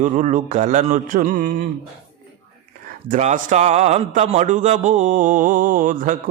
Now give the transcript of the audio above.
కలనుచున్ ద్రాష్టాంతమడుగబోధకు.